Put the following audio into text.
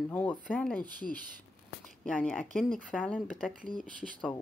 هو فعلا شيش، يعني اكنك فعلا بتاكلي شيش طاووق.